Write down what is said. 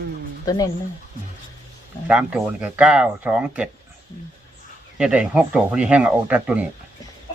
ตัวเน้นนะ สามตัวนี่ก็927จะได้หกตัวพอดีแห้งเอาแต่ตัวนี้